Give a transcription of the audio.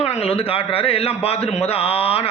வந்து காட்டுறாரு. எல்லாம் பார்த்துட்டு மொதல் ஆன.